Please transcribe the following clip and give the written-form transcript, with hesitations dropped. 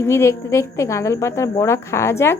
TV দেখতে দেখতে গাঁদাল পাতার বড়া খাওয়া যাক।